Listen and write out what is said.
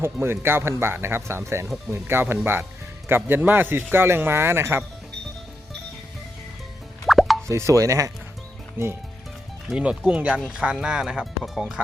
369,000 บาทนะครับ 369,000 บาท กับยันมา49 แรงม้านะครับ สวยๆนะฮะ นี่ มีหนวดกุ้งยันคานหน้านะครับของขา